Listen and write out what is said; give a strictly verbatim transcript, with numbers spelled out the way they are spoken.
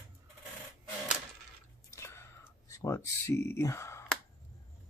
So let's see.